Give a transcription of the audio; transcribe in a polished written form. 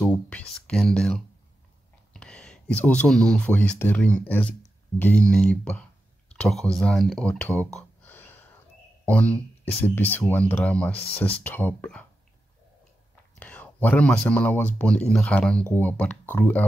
Soapie Scandal. He is also known for his starring as gay neighbor Thokozani or Thoko on SABC1 drama Sestopla. Warren Masemola was born in Ga-Rankuwa but grew up.